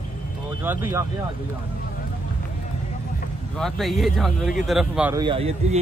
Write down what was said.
तो जवाद भाई आगे आ जाओ यार, जवाद भाई ये जानवर की तरफ मारो यार, ये।